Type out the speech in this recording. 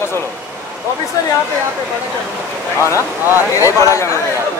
चलो। बॉबी सर यहाँ पे बड़ा। हाँ ना, हाँ, बहुत बड़ा कैमरा।